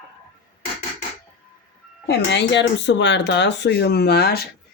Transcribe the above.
Hemen yarım su bardağı suyum var.